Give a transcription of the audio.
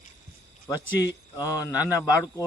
પછી નાના બાળકો.